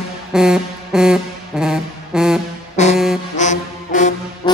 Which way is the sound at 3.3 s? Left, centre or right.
Left.